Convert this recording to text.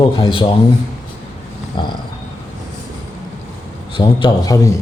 ลงให้สองเจ้าเท่านี้